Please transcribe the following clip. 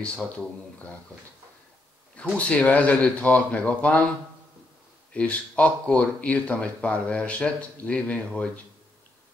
Megbízható munkákat. 20 évvel ezelőtt halt meg apám, és akkor írtam egy pár verset, lévén, hogy